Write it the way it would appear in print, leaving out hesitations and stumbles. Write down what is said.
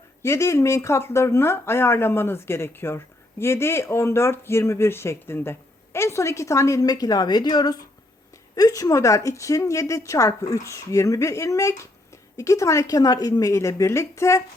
7 ilmeğin katlarını ayarlamanız gerekiyor. 7, 14, 21 şeklinde. En son 2 tane ilmek ilave ediyoruz. 3 model için 7 çarpı 3 21 ilmek. 2 tane kenar ilmeği ile birlikte.